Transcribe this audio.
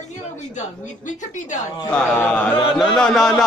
Are we done? We could be done. No.